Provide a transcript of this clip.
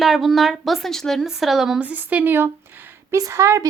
Bunlar basınçlarını sıralamamız isteniyor. Biz her bir